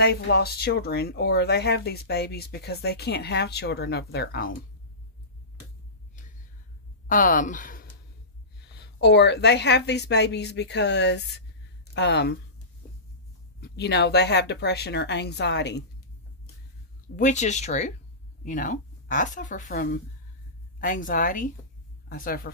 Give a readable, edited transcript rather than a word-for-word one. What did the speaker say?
They've lost children, or they have these babies because they can't have children of their own. Or they have these babies because, you know, they have depression or anxiety, which is true. You know, I suffer from anxiety. I suffer